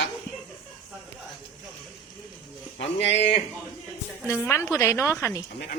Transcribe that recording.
หอมไง หนึ่งมันผู้ใดน้อค่ะนี่ เอาไหม